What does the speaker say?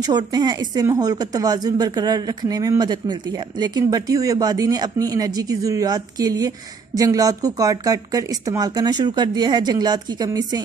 छोड़ते हैं। इससे माहौल का तवाज़ुन बरकरार रखने में मदद मिलती है। लेकिन बढ़ती हुई आबादी ने अपनी एनर्जी की ज़रूरियात के लिए जंगलात को काट काट कर इस्तेमाल करना शुरू कर दिया है। जंगलात की कमी से।